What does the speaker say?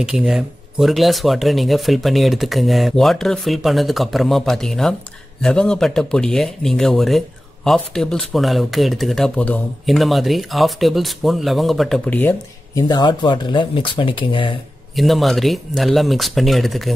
பண்ணிக்கோங்க. ஒரு கிளாஸ் வாட்டரை நீங்கள் ஃபில் பண்ணி எடுத்துக்கோங்க. வாட்டர் ஃபில் பண்ணதுக்கு அப்புறமா பார்த்தீங்கன்னா லவங்கப்பட்டை பொடியை நீங்கள் ஒரு half table spoon அளவுக்கு எடுத்துக்கிட்டால் போதும். இந்த மாதிரி half table spoon லவங்கப்பட்டை பொடியை இந்த ஹாட் வாட்டரில் மிக்ஸ் பண்ணிக்கோங்க. இந்த மாதிரி நல்லா மிக்ஸ் பண்ணி எடுத்துக்கோங்க.